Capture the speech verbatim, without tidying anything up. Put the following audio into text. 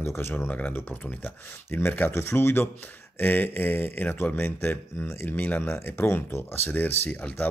Occasione, una grande opportunità. Il mercato è fluido e, e, e naturalmente mh, il Milan è pronto a sedersi al tavolo.